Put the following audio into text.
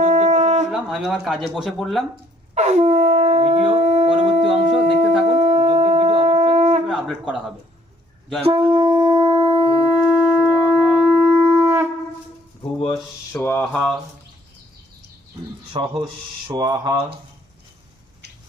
যজ্ঞে বসে পড়লাম, আমি আমার কাজে বসে পড়লাম। ভিডিও পরবর্তী অংশ দেখতে থাকুন। যজ্ঞের ভিডিও অবশ্যই ইউটিউবে আপলোড করা হবে। জয় মাতা। ভুব স্বাহা, সহ স্বাহা।